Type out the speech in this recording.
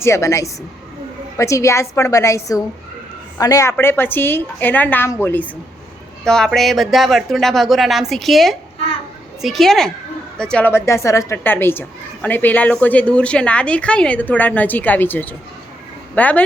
બનાવીશું, પછી વ્યાસ પણ બનાવીશું અને આપણે પછી એના નામ બોલીશું. તો આપણે બધા વર્તુળના ભાગોના નામ શીખીએ? શીખીએ ને? તો ચલો, બધા સરસ ટટ્ટાર બેસી જાઓ અને પેલા લોકો જે દૂર છે, ના દેખાય ને, તો થોડા નજીક આવી જજો, બરાબર?